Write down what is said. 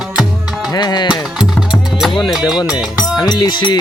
হ্যাঁ হ্যাঁ, দেবো নে, দেবো নে, আমি লিছি।